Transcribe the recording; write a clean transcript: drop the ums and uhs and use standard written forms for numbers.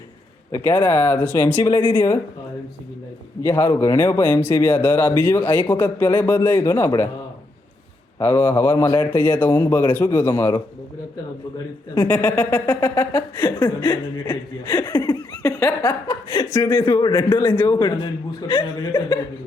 તો ક્યારે આ તો શું એમસીબી લઈ દીધી હવે? હા, એમસીબી લાવી. એ સારું કર્યું ને પણ એમસીબી આ દર આ બીજી વખત, આ એક વખત પહેલાં બદલાયું હતું ને આપણે? હા. સારું, હવારમાં લાઇટ થઈ જાય તો ઊંઘ બગડે. શું કહ્યું તમારું? બગડે જ તે ને, બગાડી જ તે ને. દંડાને હેઠે ગયા. શું થયું? દંડો લઈને જવું પડે. અને બુસ્કટ આગળ હેઠે જવું પડ્યું.